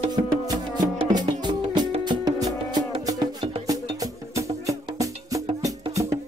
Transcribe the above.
(no speech)